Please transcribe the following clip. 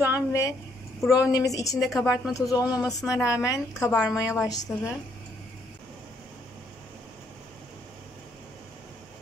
An ve brownie'miz içinde kabartma tozu olmamasına rağmen kabarmaya başladı.